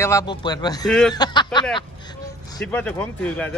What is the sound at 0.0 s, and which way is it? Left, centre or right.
Speech, centre.